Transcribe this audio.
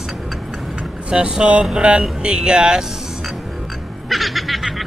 Sa sobrang tigas.